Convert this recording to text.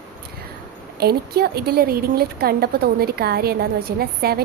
എനിക്ക് ഇതിൽ റീഡിങ്ങിൽ കണ്ടപ്പോൾ തോന്നിയൊരു കാര്യം എന്താണെന്ന് വെച്ച് കഴിഞ്ഞാൽ 7.